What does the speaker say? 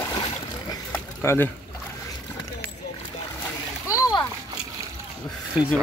Cadê? Boa! Filho.